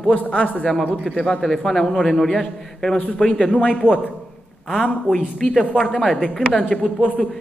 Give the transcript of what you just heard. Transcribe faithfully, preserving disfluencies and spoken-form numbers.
Post. Astăzi am avut câteva telefoane a unor enoriași care mi-au spus: părinte, nu mai pot. Am o ispită foarte mare. De când a început postul,